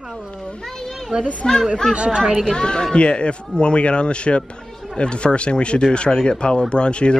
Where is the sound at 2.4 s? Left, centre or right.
Left.